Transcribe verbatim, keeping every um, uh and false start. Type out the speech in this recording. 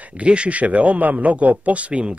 Griješiše veoma mnogo po svim.